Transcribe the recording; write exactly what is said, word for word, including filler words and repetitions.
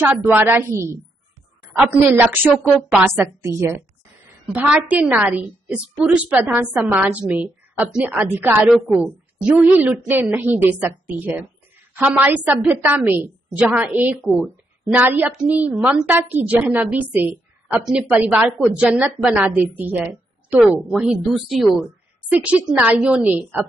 द्वारा ही अपने लक्ष्यों को पा सकती है। भारतीय नारी इस पुरुष प्रधान समाज में अपने अधिकारों को यूं ही लुटने नहीं दे सकती है। हमारी सभ्यता में जहां एक ओर नारी अपनी ममता की जहनवी से अपने परिवार को जन्नत बना देती है, तो वहीं दूसरी ओर शिक्षित नारियों ने।